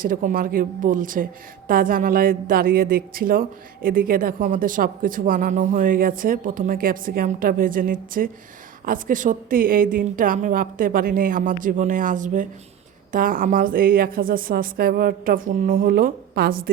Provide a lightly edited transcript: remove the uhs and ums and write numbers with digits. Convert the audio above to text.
সেরকম আর কি বলছে। তা জানালায় দাঁড়িয়ে দেখছিল। এদিকে দেখো আমাদের সব কিছু বানানো হয়ে গেছে। প্রথমে ক্যাপসিকামটা ভেজে নিচ্ছে। আজকে সত্যি এই দিনটা আমি ভাবতে পারিনি আমার জীবনে আসবে। তা আমার এই 1000 সাবস্ক্রাইবারটা পূর্ণ হলো 5 দিন।